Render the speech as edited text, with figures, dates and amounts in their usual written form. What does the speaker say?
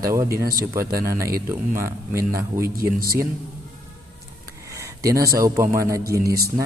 Atawa dina sifatanana itu ma min nahwi jinsin tina saupamana jinisna.